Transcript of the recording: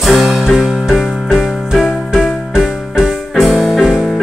(no speech)